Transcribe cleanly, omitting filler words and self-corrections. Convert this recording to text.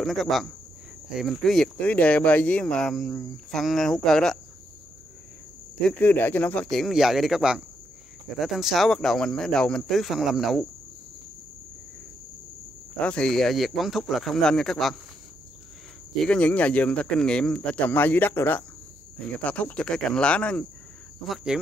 Nó các bạn. Thì mình cứ việc tưới DAP với mà phân hữu cơ đó, cứ để cho nó phát triển dài ra đi các bạn. Rồi tới tháng 6 bắt đầu mình mới đầu mình tưới phân làm nụ. Đó thì việc bón thúc là không nên nha các bạn. Chỉ có những nhà vườn ta kinh nghiệm, ta trồng mai dưới đất rồi đó, thì người ta thúc cho cái cành lá nó phát triển.